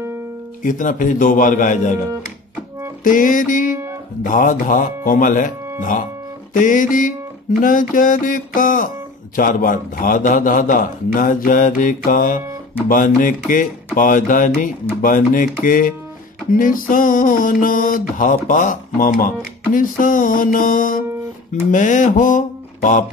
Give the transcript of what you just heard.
इतना फिर दो बार गाया जाएगा। तेरी धा धा कोमल है धा, तेरी नजर का, चार बार धा धा धा धा, नजर का बन के पाधनी बन के निशाना, धापा मामा निशाना, मैं हो पापा।